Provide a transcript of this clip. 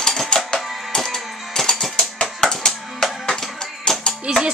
Easiest.